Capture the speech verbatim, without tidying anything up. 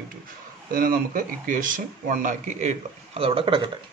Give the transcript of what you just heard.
two. ഇതിനെ നമുക്ക് equation one ആക്കി എഴുതാം. അതവിടെ കിടക്കട്ടെ.